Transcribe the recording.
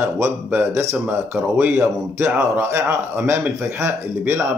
وجبة دسمة كروية ممتعة رائعة أمام الفيحاء اللي بيلعب.